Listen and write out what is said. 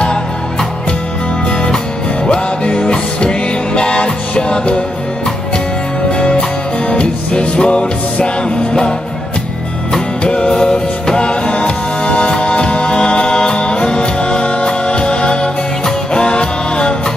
Why do we scream at each other? This is what it sounds like when doves cry.